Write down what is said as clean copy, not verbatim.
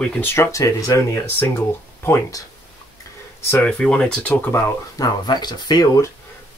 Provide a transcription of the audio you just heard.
We constructed is only at a single point. So if we wanted to talk about now a vector field,